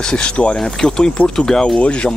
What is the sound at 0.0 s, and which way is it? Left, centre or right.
Speech, left.